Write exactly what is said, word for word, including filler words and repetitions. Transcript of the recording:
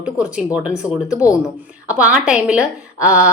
കുറച്ച് ഇമ്പോർട്ടൻസ് കൊടുത്ത് പോകുന്നു. അപ്പോൾ ആ ടൈമിൽ.